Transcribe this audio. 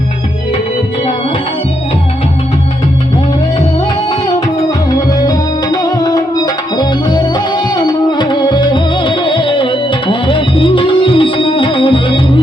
Hare Rama, Hare Rama, Rama Rama, Hare Hare, Hare Krishna, Hare.